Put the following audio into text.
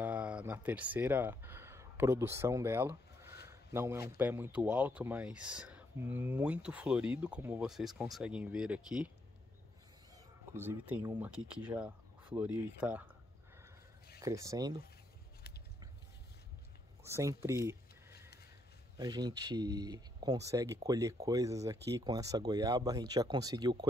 Na terceira produção dela. Não é um pé muito alto, mas muito florido, como vocês conseguem ver aqui. Inclusive tem uma aqui que já floriu e está crescendo. Sempre a gente consegue colher coisas aqui com essa goiaba. A gente já conseguiu colher.